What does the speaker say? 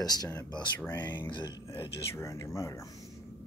Piston, it busts rings, it just ruins your motor.